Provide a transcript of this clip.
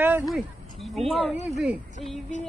Sweet. Wow, EV. EV.